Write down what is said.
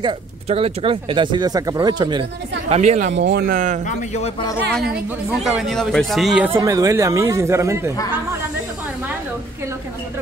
Chócale, chócale. Esta sí le saca provecho, mire. También la mona. Mami, yo voy para 2 años y nunca he venido a visitar. Pues sí, eso me duele a mí, sinceramente. Estábamos hablando de eso con Armando, que lo que nosotros